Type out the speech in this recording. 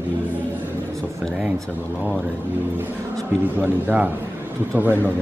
Di sofferenza, dolore, di spiritualità, tutto quello che